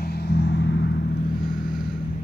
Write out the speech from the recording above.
(no speech)